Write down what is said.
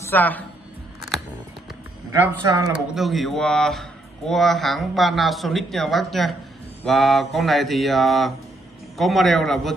Ramsa là một thương hiệu của hãng Panasonic nha bác nha. Và con này thì có model là.